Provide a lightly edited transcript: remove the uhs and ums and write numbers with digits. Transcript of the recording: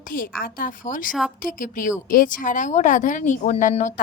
আতা ফল সব থেকে প্রিয়। এছাড়াও রাধারানী অন্যান্য।